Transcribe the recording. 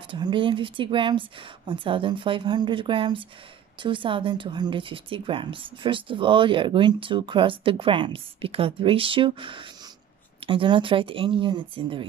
250 grams, 1500 grams, 2250 grams. First of all, you are going to cross the grams because the ratio, I do not write any units in the ratio.